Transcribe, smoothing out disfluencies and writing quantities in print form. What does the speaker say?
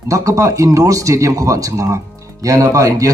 Dakgipa indoor stadium-koba an·ching nanga. Ianaba India.